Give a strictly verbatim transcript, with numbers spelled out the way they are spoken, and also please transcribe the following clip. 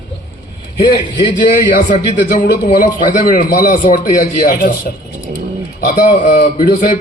हे हे जे यासाठी त्याच्यामुळे तुम्हाला फायदा मिळेल, मला असं वाटतं या जी आरचा. आता बीडीओ साहेब.